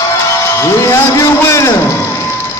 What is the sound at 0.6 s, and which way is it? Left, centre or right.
A man's voice, left.